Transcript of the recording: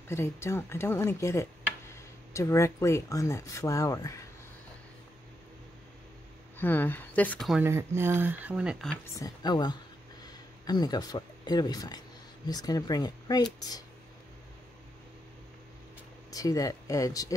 But I don't want to get it directly on that flower. Huh. This corner, no, I want it opposite. Oh well, I'm going to go for it. It'll be fine. I'm just going to bring it right to that edge.